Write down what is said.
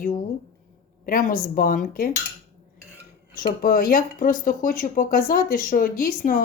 Прямо з банки. Щоб я просто хочу показати, що дійсно.